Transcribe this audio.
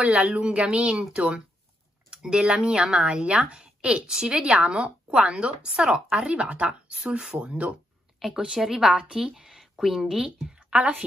L'allungamento della mia maglia e ci vediamo quando sarò arrivata sul fondo. Eccoci arrivati quindi alla fine.